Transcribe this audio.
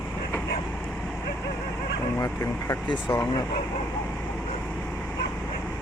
ลงมาถึงพักที่สองครับ